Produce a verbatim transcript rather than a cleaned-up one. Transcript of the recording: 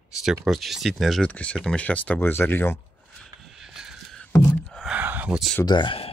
Стеклоочистительная жидкость, это мы сейчас с тобой зальем вот сюда.